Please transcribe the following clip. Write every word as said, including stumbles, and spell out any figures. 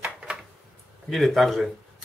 Или также